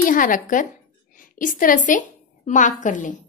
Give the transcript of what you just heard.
यहाँ रखकर इस तरह से मार्क कर लें।